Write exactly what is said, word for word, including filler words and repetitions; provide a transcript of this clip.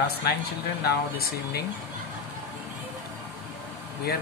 Class nine children, now this evening we are